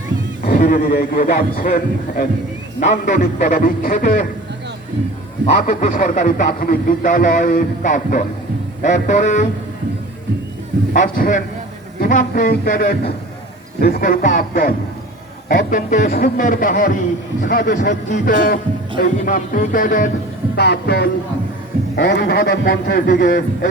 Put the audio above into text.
ধীরে ধীরে এগিয়ে যাচ্ছেন এক নান্দনিক পদবিক্ষেপে আকবর সরকারি প্রাথমিক বিদ্যালয়ের কাবদল। এরপরে আসছেন ইমাম pre cadet school cup দল। অত্যন্ত সুন্দর পাহাড়ি সাজে সজ্জিত এই ইমাম pre cadet cup দল অভিবাদন মঞ্চের দিকে।